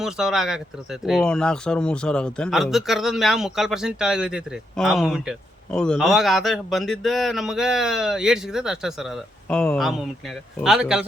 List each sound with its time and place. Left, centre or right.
0.0 s speech: centre